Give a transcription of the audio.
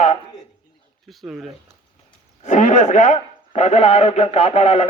Serious గా ప్రజల ఆరోగ్యం కాపాడాలని.